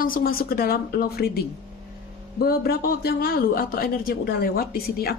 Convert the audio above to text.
Langsung masuk ke dalam love reading. Beberapa waktu yang lalu atau energi yang udah lewat, di sini aku